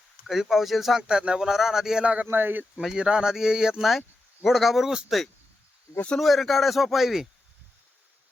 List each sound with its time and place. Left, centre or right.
0.3 s a man's voice: centre
1.0 s speech: centre
2.2 s speech: right
2.9 s speech: centre
4.4 s a man's voice: centre